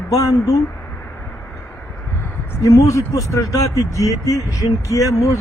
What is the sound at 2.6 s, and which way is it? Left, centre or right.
Speech, left.